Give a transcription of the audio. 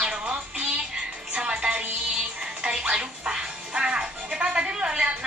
Lopi sama tari Padupa. Nah, kita tadi lu lihat.